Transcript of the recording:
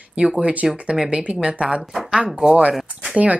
E o corretivo, que também é bem pigmentado. Agora, tenho